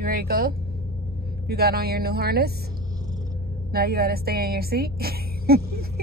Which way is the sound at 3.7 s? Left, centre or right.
Right.